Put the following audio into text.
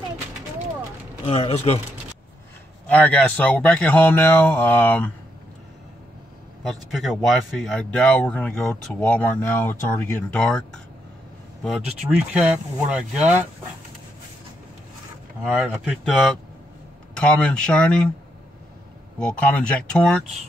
All right, let's go. All right, guys, so we're back at home now. About to pick up wifey. I doubt we're going to go to Walmart now. It's already getting dark. But just to recap what I got. All right, I picked up Common Shining. Well, Common Jack Torrance.